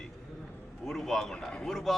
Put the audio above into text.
ఊరు బాగుండాలి. ఊరు.